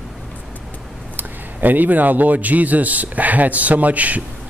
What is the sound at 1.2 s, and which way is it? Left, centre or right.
Speech, right.